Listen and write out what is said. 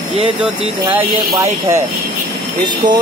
ये जो चीज है ये बाइक है, इसको।